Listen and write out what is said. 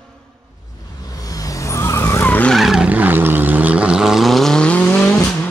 (no speech)